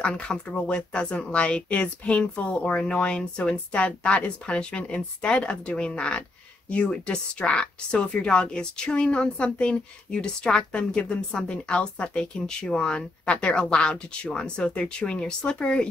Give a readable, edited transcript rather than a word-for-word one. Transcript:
uncomfortable with, doesn't like, is painful or annoying. So instead, that is punishment. Instead of doing that, you distract. So if your dog is chewing on something, you distract them, give them something else that they can chew on, that they're allowed to chew on. So if they're chewing your slipper,